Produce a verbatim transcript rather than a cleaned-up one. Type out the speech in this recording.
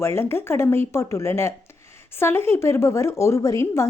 வழங்க கடமைப்பட்டுள்ளன. சலுகை பெறுபவர் ஒருவரின்.